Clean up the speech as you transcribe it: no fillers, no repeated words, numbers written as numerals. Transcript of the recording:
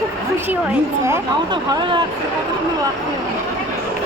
খুশি হয়েছে। আমার তো ভালো লাগছে, কত সুন্দর লাগছে।